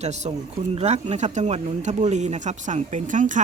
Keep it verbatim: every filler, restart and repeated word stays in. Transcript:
จะส่งคุณรักนะครับ จังหวัดนนทบุรีนะครับ สั่งเป็นข้าง